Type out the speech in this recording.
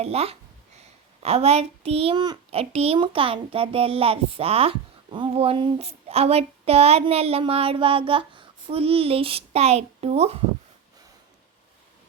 ಎಲ್ಲ ಅವರ team team ಕಾಣ್ತದೆ ಎಲ್ಲರೂ ಸಹ. ಒಂದು ಅವರ ಟರ್ನ್ ಎಲ್ಲ ಮಾಡುವಾಗ ಫುಲ್ ಇಷ್ಟ ಆಯಿತು.